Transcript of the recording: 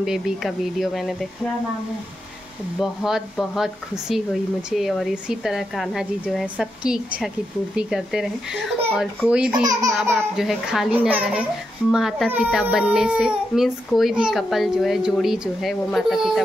Baby का video मैंने देखा, क्या नाम है? बहुत बहुत खुशी हुई मुझे। और इसी तरह कान्हा जी जो है सबकी इच्छा की पूर्ति करते रहें और कोई भी माँ बाप जो है खाली ना रहे माता पिता बनने से। मीन्स कोई भी कपल जो है, जोड़ी जो है वो माता पिता।